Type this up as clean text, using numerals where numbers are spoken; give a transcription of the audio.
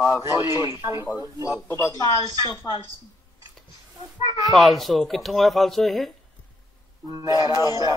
Falso جی۔ Falso، falso۔ Falso کتھوں آیا falso ایہہ؟